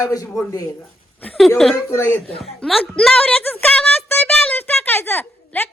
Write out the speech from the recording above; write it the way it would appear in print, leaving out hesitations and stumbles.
पैसे फोन द्यायचा, एवढं तुला येत. मग नवऱ्याच काम असतंय बॅलन्स टाकायचं. लय.